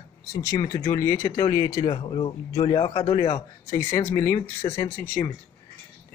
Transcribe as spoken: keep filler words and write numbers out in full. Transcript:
Centímetro de olhete até olhete ali, ó. De olhal a cada olhal. seiscentos milímetros, sessenta centímetros.